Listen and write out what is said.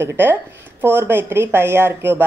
போட்டுக்கிட்டு 4/3 pi r cube.